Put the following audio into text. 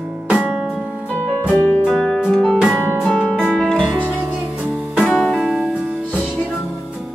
헤어지기 싫어.